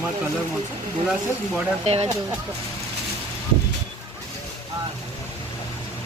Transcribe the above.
Colour મળશે, બોલાશે border. લેવા જવું છે.